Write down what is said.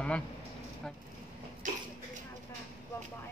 Mơ̆n.